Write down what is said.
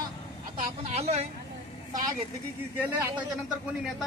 आता आपण आलोय, सहा घेतले की गेले, आता त्याच्यानंतर कोणी नेता.